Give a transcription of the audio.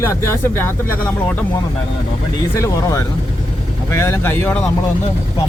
അത്യാവശ്യം രാത്രിയിലൊക്കെ നമ്മൾ ഓട്ടം പോകുന്നുണ്ടായിരുന്നു കേട്ടോ. അപ്പം ഡീസൽ കുറവായിരുന്നു. അപ്പോൾ ഏതായാലും കയ്യോടെ നമ്മളൊന്ന് പമ്പ്.